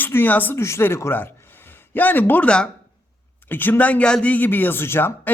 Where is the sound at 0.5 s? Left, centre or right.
Left.